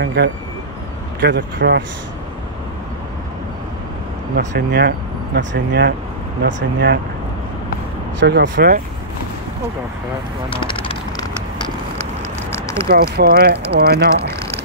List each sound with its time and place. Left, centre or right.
0.0 s speech: right
4.4 s speech: right
8.2 s speech: right
10.5 s a sound: left
12.0 s vehicle: centre
12.8 s speech: right